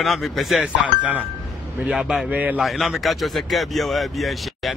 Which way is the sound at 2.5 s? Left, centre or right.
Centre.